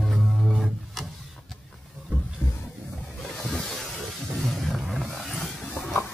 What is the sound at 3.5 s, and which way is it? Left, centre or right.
Boat, centre.